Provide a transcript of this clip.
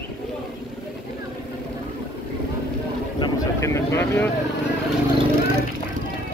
Estamos aquí en el barrio.